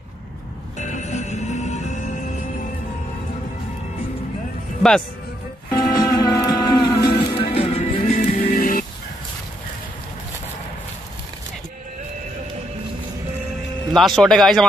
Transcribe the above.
बस। Last shot है guys.